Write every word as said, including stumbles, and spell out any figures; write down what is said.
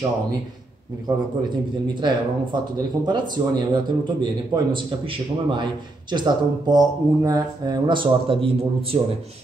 Xiaomi. Mi ricordo ancora i tempi del Mi tre, avevamo fatto delle comparazioni, aveva tenuto bene, poi non si capisce come mai c'è stata un po' un, eh, una sorta di involuzione.